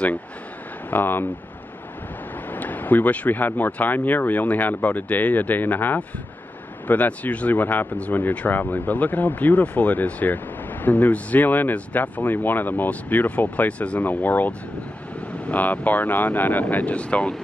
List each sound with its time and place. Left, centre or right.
0.8 s speech: left
2.5 s speech: left